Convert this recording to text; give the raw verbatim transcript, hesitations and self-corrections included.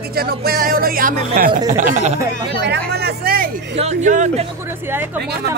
No pueda, yo lo llámeme. Esperamos a las seis. Yo, yo tengo curiosidad de cómo es la